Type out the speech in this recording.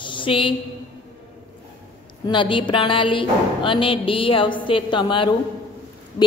C નદી પ્રણાલી અને ડી આવશે તમારું.